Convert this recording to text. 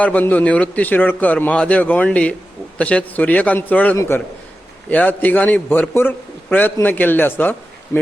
बंधू निवृत्ती शिरोडकर, महादेव गवंडी तशेंच सूर्यकांत चोडणकर ह्या तिगांनी भरपूर प्रयत्न केल्ले आसा.